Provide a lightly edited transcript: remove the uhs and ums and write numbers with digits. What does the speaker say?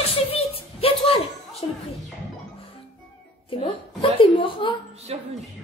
Cherchez vite. La toile. Je l'ai pris. T'es mort? Ah, t'es mort. Ah. Je suis revenu.